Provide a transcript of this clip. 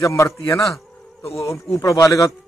जब मरती है ना तो ऊपर वाले का।